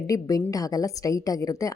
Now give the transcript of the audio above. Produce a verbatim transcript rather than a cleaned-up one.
Bend ಆಗಲ್ಲ, straight ಆಗಿರುತ್ತೆ.